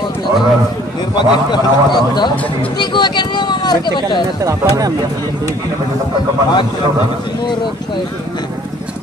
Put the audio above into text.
और बना हुआ दोनों टीमों के लिए।